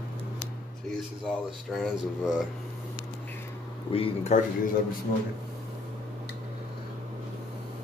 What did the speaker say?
See, this is all the strands of weed and cartridges I've been smoking.